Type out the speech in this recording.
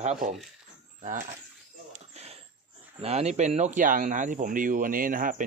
ครับผม นะ นี่เป็นนกยางนะฮะที่ผมรีวิววันนี้นะฮะเป็น